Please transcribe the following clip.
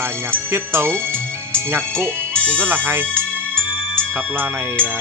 Nhạc tiết tấu, nhạc cụ cũng rất là hay. Cặp loa này.